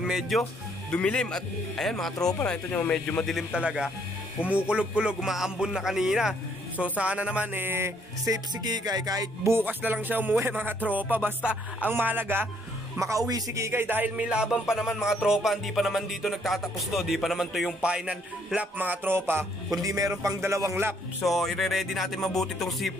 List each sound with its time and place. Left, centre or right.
0.0 s speech: centre
0.4 s speech: centre
3.5 s speech: centre; by 7.9 s right
8.5 s music: right
9.5 s a man's voice: right
13.3 s music: right; by 17.7 s centre
17.8 s a man's voice: centre; by 19.4 s right
19.8 s music: right
20.2 s speech: right
21.2 s music: centre